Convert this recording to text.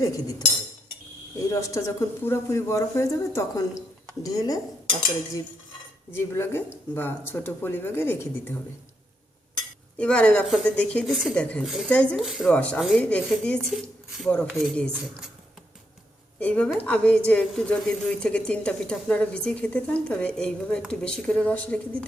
রেখে দিতে হবে। এই রসটা যখন পুরোপুরি বরফ হয়ে যাবে তখন ঢেলে তারপরে জিপলকে বা ছোটো পলিব্যাগে রেখে দিতে হবে। এবার আমি আপনাদের দেখিয়ে দিচ্ছি, দেখেন এটাই যে রস আমি রেখে দিয়েছি, বরফ হয়ে গিয়েছে। এইভাবে আমি যে একটু যদি 2 থেকে 3টা পিঠা আপনারা ভিজিয়ে খেতে চান তবে এইভাবে একটু বেশি করে রস রেখে দিতে।